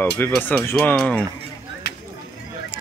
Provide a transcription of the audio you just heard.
Viva São João!